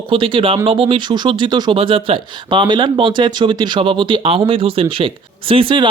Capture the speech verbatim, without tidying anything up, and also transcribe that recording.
পক্ষ থেকে রামনবমীর সুসজ্জিত শোভাযাত্রায় পা মেলান পঞ্চায়েত সমিতির সভাপতি আহমেদ হোসেন শেখ। শ্রী শ্রী।